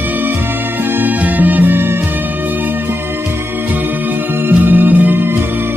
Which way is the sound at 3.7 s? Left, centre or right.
Right.